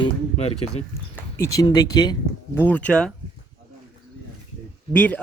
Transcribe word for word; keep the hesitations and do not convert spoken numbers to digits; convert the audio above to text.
Merkezi. İçindeki burça bir.